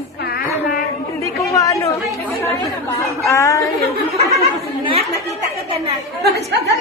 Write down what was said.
Hindi ko maano. Ay. Nakita ka na.